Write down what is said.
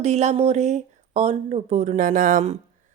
দিলা মোরে অন্নপূর্ণা নাম।